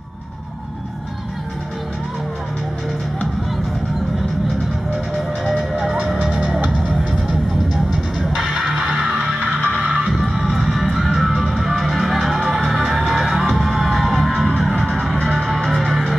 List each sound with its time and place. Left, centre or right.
4.9 s music: centre
5.6 s music: centre
6.9 s music: centre